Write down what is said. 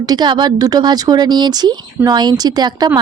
পট্টিকে আবার দুটো ভাঁজ করে নিয়েছি, 9 ইঞ্চিতে একটা।